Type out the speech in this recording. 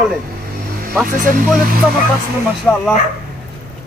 Vòlè. Paske se m konnen tout sa k ap pase nan mach la la.